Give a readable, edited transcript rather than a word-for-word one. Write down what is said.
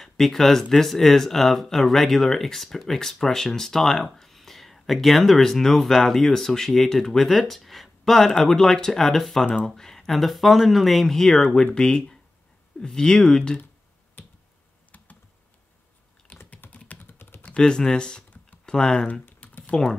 because this is of a regular expression style. Again, there is no value associated with it, but I would like to add a funnel, and the funnel name here would be Vewd Business Plan Form.